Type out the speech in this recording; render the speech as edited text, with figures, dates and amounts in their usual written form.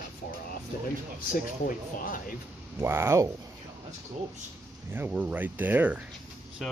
Not far off then. 6.5. Wow. Yeah, that's close. Yeah, we're right there.